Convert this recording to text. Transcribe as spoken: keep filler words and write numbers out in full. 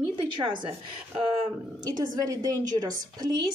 Meet each other. Um, it is very dangerous. Please.